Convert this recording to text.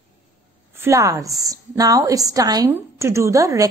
Flowers. Now it's time to do the